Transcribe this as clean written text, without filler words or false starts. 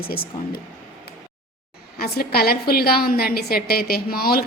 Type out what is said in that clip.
చేసేసుకోండి. అసలు కలర్ఫుల్గా ఉందండి సెట్ అయితే, మామూలు.